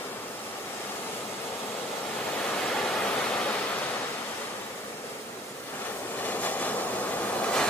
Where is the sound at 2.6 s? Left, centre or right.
Centre.